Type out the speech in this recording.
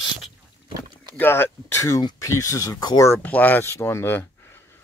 Got two pieces of Coroplast on the